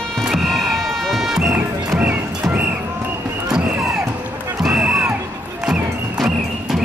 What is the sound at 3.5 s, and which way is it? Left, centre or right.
Music, centre.